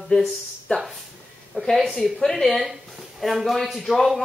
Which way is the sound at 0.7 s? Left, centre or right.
Left.